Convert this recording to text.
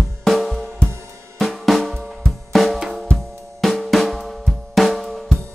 (no speech)